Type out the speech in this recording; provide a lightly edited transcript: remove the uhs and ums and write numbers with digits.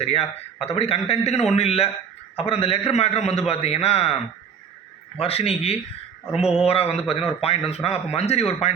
சரியா? மற்றபடி கண்டென்ட்டுக்குன்னு ஒன்றும் இல்லை. அப்புறம் அந்த லெட்டர் மேட்டரும் வந்து பார்த்தீங்கன்னா வர்ஷினிக்கு ரொம்ப ஓவராக வந்து பார்த்தீங்கன்னா ஒரு பாயிண்ட் வந்து சொன்னாங்க. அப்போ மஞ்சரி ஒரு பாயிண்ட்.